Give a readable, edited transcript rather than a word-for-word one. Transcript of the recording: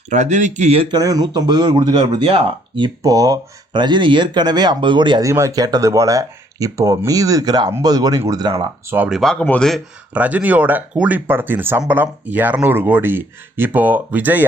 ரஜினிக்கு ஏற்கனவே 150 கோடி கொடுத்துருக்காரு பார்த்தியா? இப்போது ரஜினி ஏற்கனவே 50 கோடி அதிகமாக கேட்டது போல் இப்போது மீதி இருக்கிற 50 கோடி கொடுத்துட்டாங்களாம். ஸோ அப்படி பார்க்கும்போது ரஜினியோட கூலி படத்தின் சம்பளம் 200 கோடி. இப்போது விஜய்.